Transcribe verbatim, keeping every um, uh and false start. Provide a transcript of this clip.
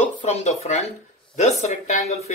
Look from the front, this rectangle